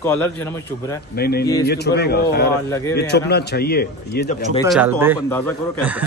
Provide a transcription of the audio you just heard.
Collar जो है ना मुझे चुभ रहा है। नहीं नहीं नहीं, ये चुभेगा, लगे ये चुभना चाहिए। ये जब चुभता है तो आप अंदाजा करो क्या।